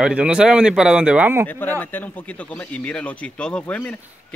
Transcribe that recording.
Ahorita no sabemos ni para dónde vamos. Es para meterle un poquito de comer. Y mire, lo chistoso fue, mire, que